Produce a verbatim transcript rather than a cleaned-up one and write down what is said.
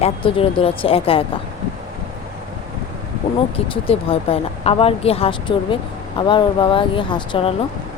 এত জোরে দৌড়াচ্ছে একা একা, কোনো কিছুতে ভয় পায় না। আবার গিয়ে হাঁস চড়বে, আবার ওর বাবা গিয়ে হাঁস চড়ালো।